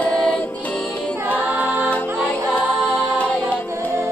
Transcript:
Dinak ay-ayaten.